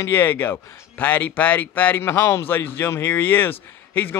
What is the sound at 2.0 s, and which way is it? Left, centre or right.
Speech, left.